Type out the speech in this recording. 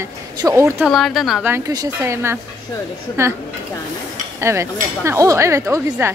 Şu ortalardan al. Ben köşe sevmem. Şöyle şuradan bir tane. Evet. Ama yok, bak Ha, o evet, o güzel.